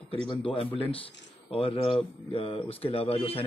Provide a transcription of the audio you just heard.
करीबन 2 एम्बुलेंस और उसके अलावा जो।